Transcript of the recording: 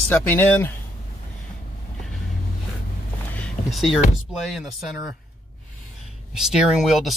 Stepping in, you see your display in the center, your steering wheel display.